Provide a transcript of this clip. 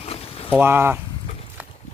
เพราะว่า